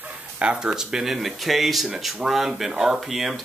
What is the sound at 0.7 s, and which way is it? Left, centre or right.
Speech, centre.